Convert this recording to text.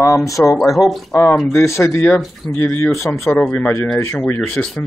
So I hope this idea gives you some sort of imagination with your system.